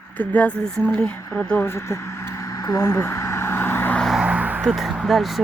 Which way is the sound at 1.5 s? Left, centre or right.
Left.